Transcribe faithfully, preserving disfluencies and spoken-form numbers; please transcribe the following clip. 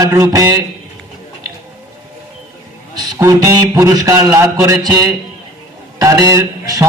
রূপে স্কুটি পুরস্কার লাভ করেছে। তাদের।